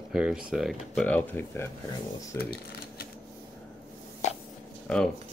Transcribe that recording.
Parasect, but I'll take that Parallel City. Oh,